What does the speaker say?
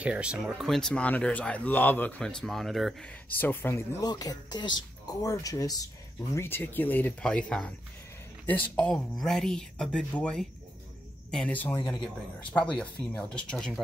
Here, some more quince monitors. I love a quince monitor. So friendly. Look at this gorgeous reticulated python. This already a big boy, and it's only going to get bigger. It's probably a female, just judging by